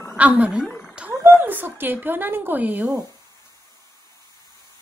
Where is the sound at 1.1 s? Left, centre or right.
Right.